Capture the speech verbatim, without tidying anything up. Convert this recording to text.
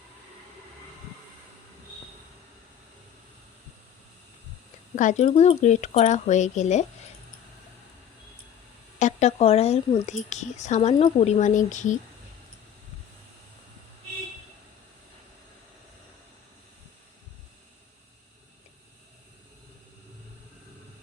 গাজরগুলো great করা হয়ে গেলে একটা কড়াইয়ের মধ্যে ঘি, সামান্য পরিমাণে ঘি।